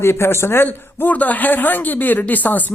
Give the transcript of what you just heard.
Personel. Burada herhangi bir lisans.